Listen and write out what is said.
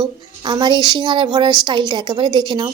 আমার এই সিঙ্গারা ভরার স্টাইলটা একেবারে দেখে নাও।